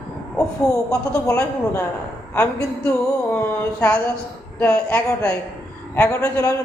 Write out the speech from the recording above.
ওফো, কথা তো বলাই হলো না। আমি কিন্তু 10:30, 11টায় চলে আসবো।